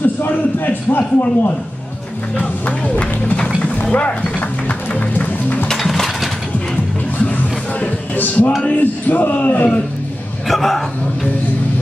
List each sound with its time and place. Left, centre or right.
0.2 s a sound: left
2.3 s a man's voice: left
5.7 s ratchet: centre
7.8 s music: left
8.6 s a man's voice: left
10.5 s a man's voice: centre